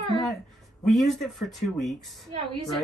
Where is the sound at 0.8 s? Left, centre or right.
Centre.